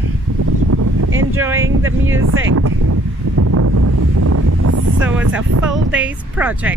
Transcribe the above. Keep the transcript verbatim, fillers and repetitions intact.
Enjoying the music. So it's a full day's project.